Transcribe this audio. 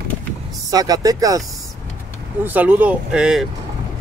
Zacatecas, un saludo.